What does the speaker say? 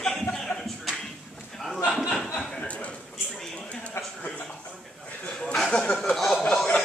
Any kind of a tree. I like It can be any kind of a tree. Oh, yeah.